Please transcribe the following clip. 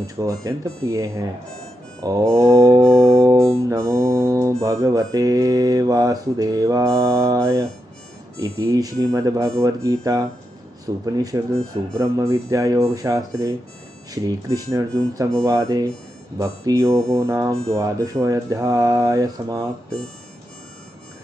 मुझको अत्यंत प्रिय हैं। ओम नमो भगवते वासुदेवाय। इति श्रीमद्भगवद्गीता सुपनिषद सुब्रह्म विद्या योग शास्त्रे श्री कृष्ण अर्जुन संवादे भक्ति योगो नाम द्वादशोऽध्याय समाप्त।